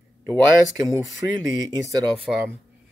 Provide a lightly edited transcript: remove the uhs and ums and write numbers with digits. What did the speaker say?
The wires can move freely instead of